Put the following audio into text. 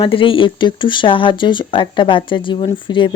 আমাদের এই একটু একটু সাহায্য একটা বাচ্চার জীবন ফিরে।